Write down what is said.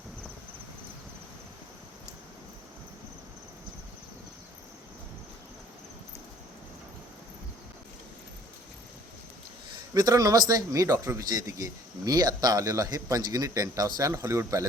मित्रांनो नमस्ते, मी डॉक्टर विजय दिघे. मी आत्ता आलेलो आहे Panchgani tent house and Hollywood palace.